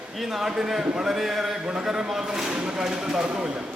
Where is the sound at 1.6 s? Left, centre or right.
Centre.